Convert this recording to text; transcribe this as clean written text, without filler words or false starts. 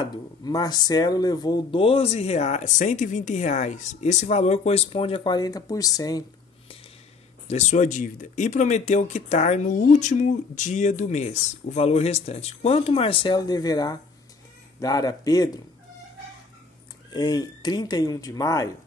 Marcelo levou R$ 120. Esse valor corresponde a 40% da sua dívida e prometeu quitar no último dia do mês o valor restante. Quanto Marcelo deverá dar a Pedro em 31 de maio?